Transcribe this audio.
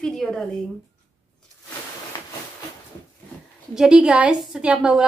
Video, darling. Jadi guys, setiap Mbak.